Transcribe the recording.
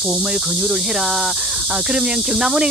보험을 권유를 해라. 그러면 경남은행.